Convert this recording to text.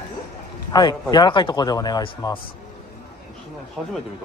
はい、柔らかいところでお願いします。初めて見た。